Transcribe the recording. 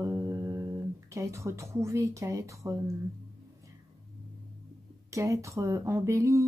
Qu'à être trouvé, qu'à être embelli.